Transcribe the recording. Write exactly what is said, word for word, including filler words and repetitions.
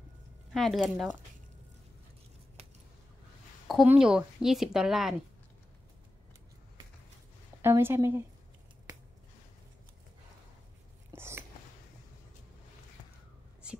ห้าเดือนแล้ว คุ้มอยู่ยี่สิบดอลลาร์นี่ เออไม่ใช่ไม่ใช่